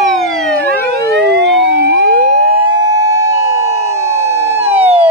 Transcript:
(no speech)